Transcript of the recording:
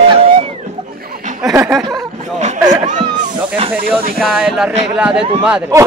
No, lo que es periódica es la regla de tu madre.